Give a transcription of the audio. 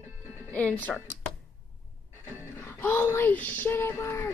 And start. Holy shit, it worked!